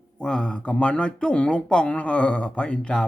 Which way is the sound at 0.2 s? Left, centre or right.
Centre.